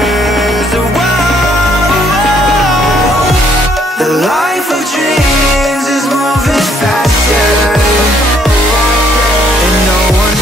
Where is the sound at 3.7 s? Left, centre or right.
Centre.